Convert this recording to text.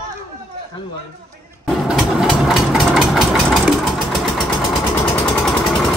खानुभयो।